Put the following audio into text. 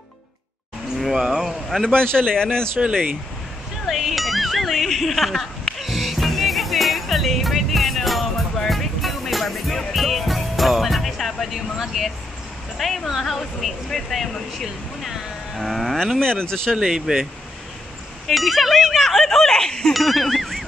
Wow. Ano ba ang chalet? Ano yung chalet? Chalet and chalet. Hindi kasi yung chalet, pwedeng ano, mag-barbecue, may barbecue pit. Mas malaki siya, pwede yung mga guests. So tayo mga housemates, pwede tayo mag-chill muna. Ah, ano meron sa chalet, be? Eh di chalet nga! Ulit-ulit!